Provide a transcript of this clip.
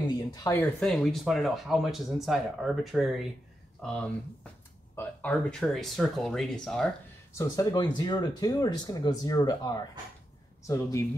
The entire thing, we just want to know how much is inside an arbitrary circle radius r. So instead of going 0 to 2, we're just going to go 0 to r. So it'll be